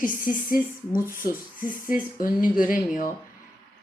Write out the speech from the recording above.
Sizsiz mutsuz, sizsiz önünü göremiyor.